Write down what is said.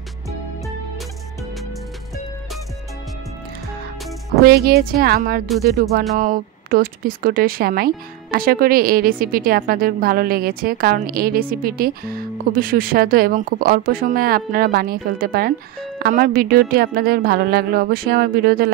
হয়ে গিয়েছে আমার দুধে ডুবানো টোস্ট বিস্কুটের সেমাই। আশা করি এই রেসিপিটি আপনাদের ভালো লেগেছে, কারণ এই রেসিপিটি খুবই সুস্বাদু এবং খুব অল্প সময়ে আপনারা বানিয়ে ফেলতে পারেন। আমার ভিডিওটি আপনাদের ভালো লাগলে অবশ্যই আমার ভিডিওতে